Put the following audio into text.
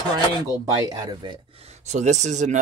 Triangle bite out of it. So this is another.